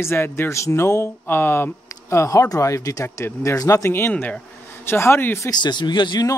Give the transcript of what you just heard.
That there's no hard drive detected. There's nothing in there. So how do you fix this? Because you know